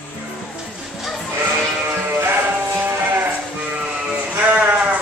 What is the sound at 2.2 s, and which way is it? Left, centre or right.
Sheep, right.